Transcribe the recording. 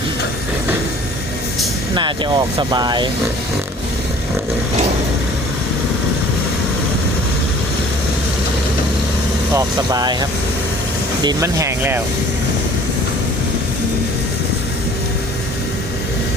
น่าจะออกสบาย ออกสบายครับ ดินมันแห้งแล้ว